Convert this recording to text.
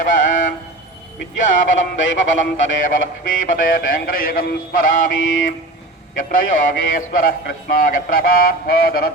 విద్యాబలం దైవబలం తదేవ లక్ష్మీపతే తేంగ్రయుగం స్మరామి. యత్ర యోగేశ్వరః కృష్ణో యత్ర పార్థో.